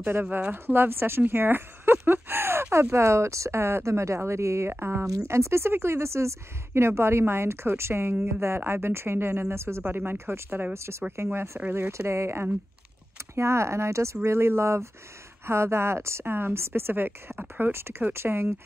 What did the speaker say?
Bit of a love session here about the modality. And specifically, this is, you know, BodyMind coaching that I've been trained in. And this was a BodyMind coach that I was just working with earlier today. And yeah, and I just really love how that specific approach to coaching.